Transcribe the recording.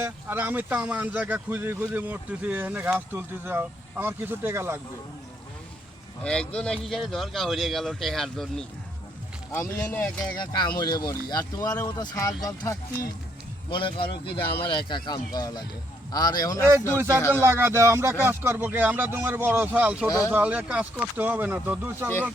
আর আমি তামান জায়গা খুঁজে খুঁজে মরতেছি, এখানে ঘাস তুলতে চাও, আমার কিছু টাকা লাগবে। একজন এক হিসাবে দরকার হয়ে গেল টেহার জন্য। আমি এনে একা একা কাম হয়ে মরি, আর তোমার মতো সার জল থাকতি মনে করো কি না আমার একা কাম করা লাগে। আর এখন এই দুই চারজন লাগা দাও, আমরা কাজ করবো কে? আমরা তোমার বড় শাল ছোট শাল, এ কাজ করতে হবে না তো, দুই চারজন।